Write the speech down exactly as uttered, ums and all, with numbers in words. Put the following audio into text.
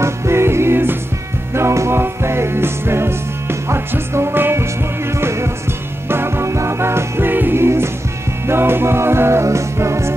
Please, no more faceless. I just don't know which one you is. Mama, mama, please, no more husbands.